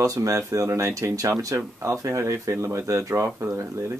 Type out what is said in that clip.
Also met for the Under-19 Championship. Alfie, how are you feeling about the draw for the ladies?